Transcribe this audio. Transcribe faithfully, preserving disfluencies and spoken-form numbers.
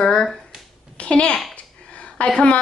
Connect. I come